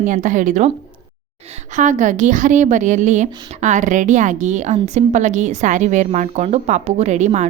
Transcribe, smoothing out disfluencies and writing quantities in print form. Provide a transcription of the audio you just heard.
ಅಂತ ಹೇಳಿದರು. ಹಾಗಾಗಿ ಹರೇ ಬರಿಯಲ್ಲಿ ರೆಡಿಯಾಗಿ ಒಂದು ಸಿಂಪಲಾಗಿ ಸ್ಯಾರಿ ವೇರ್ ಮಾಡಿಕೊಂಡು ಪಾಪುಗೂ ರೆಡಿ.